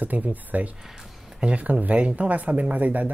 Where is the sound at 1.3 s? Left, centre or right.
Right.